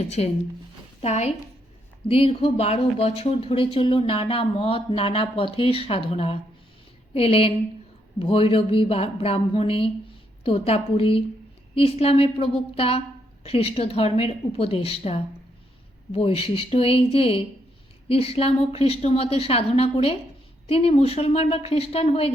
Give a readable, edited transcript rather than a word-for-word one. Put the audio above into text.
এসেছেন। তাই দীর্ঘ 12 বছর ধরে চলল নানা মত নানা পথের সাধনা। এলেন ভৈরবী ব্রাহ্মণী, তোতাপুরী, ইসলামের প্রবক্তা, খ্রিস্ট ধর্মের উপদেষ্টা। বৈশিষ্ট্য এই যে ইসলাম ও খ্রিস্ট মতে সাধনা করে তিনি মুসলমান বা খ্রিস্টান হয়ে।